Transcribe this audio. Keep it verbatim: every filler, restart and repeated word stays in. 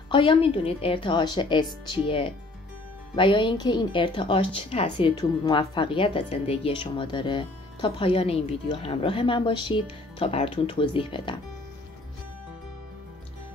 آیا می‌دونید ارتعاش S چیه؟ و یا اینکه این ارتعاش چه تأثیری تو موفقیت و زندگی شما داره؟ تا پایان این ویدیو همراه من باشید تا براتون توضیح بدم.